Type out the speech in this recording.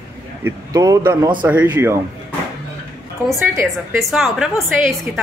E toda a nossa região. Com certeza. Pessoal, para vocês que